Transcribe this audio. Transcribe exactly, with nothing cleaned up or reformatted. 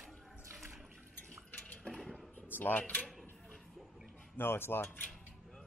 It's locked. No, it's locked.